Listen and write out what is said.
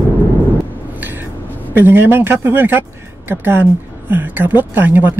เป็นยังไงบ้างครับเพื่อนๆครับกับการ ขับรถต่างจังหวัด